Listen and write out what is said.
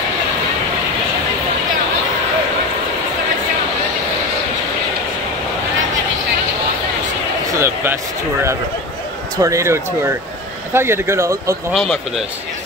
This is the best tour ever. Tornado tour. I thought you had to go to Oklahoma for this.